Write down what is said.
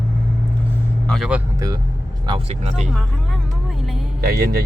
เอาโชเฟอร์ถือเรา10 นาที ส่งมาข้างล่างหน่อยเลย ใจเย็นใจ